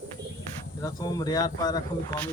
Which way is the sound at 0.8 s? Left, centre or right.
Centre.